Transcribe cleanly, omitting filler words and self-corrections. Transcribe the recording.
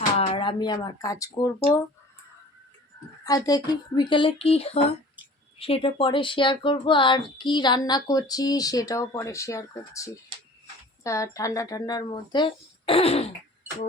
আর আমি আমার কাজ করব। আর দেখি বিকেলে কি হয়, সেটা পরে শেয়ার করব। আর কি রান্না করছি সেটাও পরে শেয়ার করছি। তা ঠান্ডা ঠান্ডার মধ্যে।